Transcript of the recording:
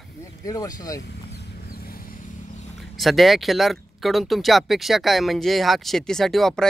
1-1.5 वर्षाचा आहे. सध्या या खिलारकडून तुमची अपेक्षा काय? म्हणजे हा शेतीसाठी वापरायचा?